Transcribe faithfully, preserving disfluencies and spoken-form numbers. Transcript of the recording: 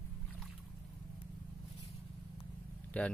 Dan